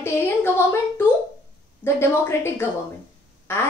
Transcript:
Government to the democratic government. And